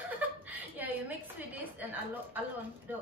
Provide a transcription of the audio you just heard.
Yeah, you mix with this and alone.